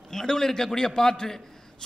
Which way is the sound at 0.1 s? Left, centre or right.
Centre.